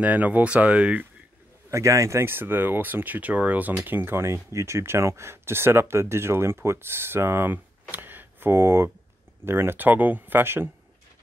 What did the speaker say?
Then I've also, again, thanks to the awesome tutorials on the KinCony YouTube channel, just set up the digital inputs for, they're in a toggle fashion.